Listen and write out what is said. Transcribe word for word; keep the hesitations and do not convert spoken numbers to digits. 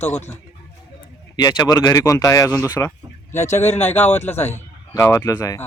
होता. याच्यावर घरी कोणता आहे अजून दुसरा? याच्या घरी नाही, गावातलाच आहे. गावातलंच आहे.